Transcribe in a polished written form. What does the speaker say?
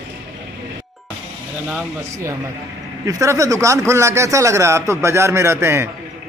मेरा नाम वसी अहमद। इस तरह से दुकान खुलना कैसा लग रहा है? आप तो बाजार में रहते हैं।